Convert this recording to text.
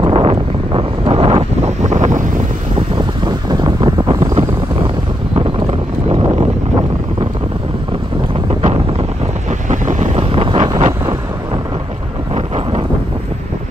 (no speech)